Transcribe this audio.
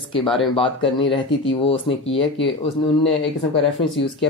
के बारे में बात करनी रहती थी, वो उसने की है कि उनने एक किस्म का रेफरेंस यूज़ किया।